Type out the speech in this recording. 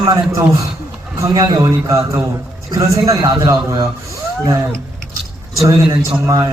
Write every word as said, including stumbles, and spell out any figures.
오랜만에 또 광양에 오니까 또 그런 생각이 나더라고요. 네. 저에게는 정말.